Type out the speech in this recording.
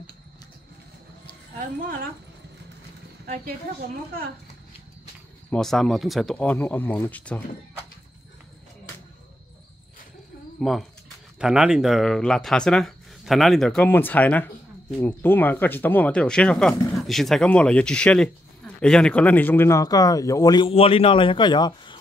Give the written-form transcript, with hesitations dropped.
Mò sao mà tôi sẽ tụ on nó mò nó chỉ cho. Mà thằng nào lên được là thà xem nè, thằng nào lên được có muốn xài nè, tú mà có chỉ tao mua mà tôi xe sao có, thì现在có mua là也chỉ xe đi. 哎呀，你可能你用的那个有窝里那了，个呀。